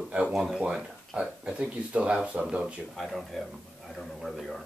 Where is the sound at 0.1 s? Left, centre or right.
Centre.